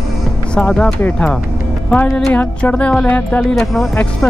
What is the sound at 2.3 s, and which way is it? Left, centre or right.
Speech, left.